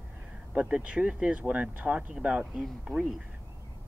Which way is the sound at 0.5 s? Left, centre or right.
Centre.